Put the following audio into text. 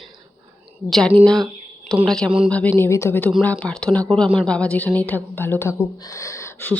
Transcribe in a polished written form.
জানি না তোমরা কেমনভাবে নেবে, তবে তোমরা প্রার্থনা করো আমার বাবা যেখানেই থাকুক ভালো থাকুক, সুস্থ।